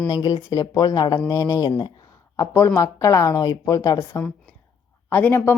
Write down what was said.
ചിലപ്പോൾ നടന്നേനെ എന്ന്. അപ്പോൾ മക്കളാണോ ഇപ്പോൾ തടസ്സം? അതിനൊപ്പം.